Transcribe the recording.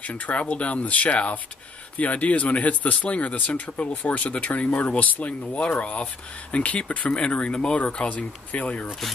Travel down the shaft. The idea is when it hits the slinger, the centripetal force of the turning motor will sling the water off and keep it from entering the motor, causing failure of the